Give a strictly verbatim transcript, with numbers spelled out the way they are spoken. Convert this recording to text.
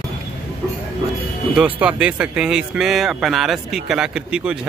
दोस्तों आप देख सकते हैं इसमें बनारस की कलाकृति को।